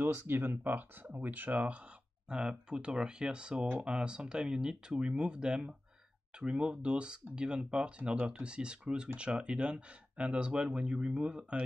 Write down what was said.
Those given parts which are put over here. So sometimes you need to remove them, to remove those given parts in order to see screws which are hidden. And as well, when you remove,